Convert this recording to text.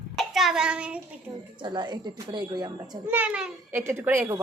তবে আমি চলো একটু একটু করে এগোই আমরা, চলো। না না। একটু একটু করে এগোবো।